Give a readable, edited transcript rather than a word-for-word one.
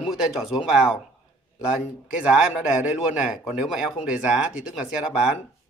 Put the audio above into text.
Mũi tên trỏ xuống vào là cái giá em đã để ở đây luôn này. Còn nếu mà em không để giá thì tức là xe đã bán.